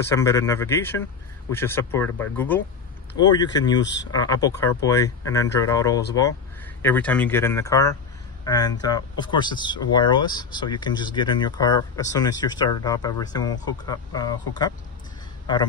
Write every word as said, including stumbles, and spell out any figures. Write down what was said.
Embedded navigation, which is supported by Google, or you can use uh, Apple CarPlay and Android Auto as well every time you get in the car. And uh, of course it's wireless, so you can just get in your car as soon as you start it up, everything will hook up, uh, hook up.